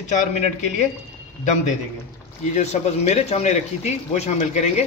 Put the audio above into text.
4 minute के लिए दम दे देंगे। ये जो सब्ज़ मिर्च हमने रखी थी वो शामिल करेंगे।